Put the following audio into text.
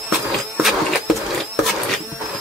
(no speech)